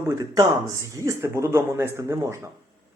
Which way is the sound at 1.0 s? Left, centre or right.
Right.